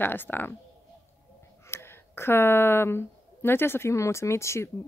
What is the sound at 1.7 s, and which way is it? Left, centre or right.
Speech, left.